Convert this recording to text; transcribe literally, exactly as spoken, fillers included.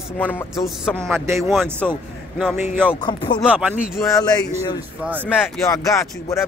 One of my, those are some of my day ones. So, you know what I mean? Yo, come pull up. I need you in L A. Yo, Smack, yo, I got you. Whatever.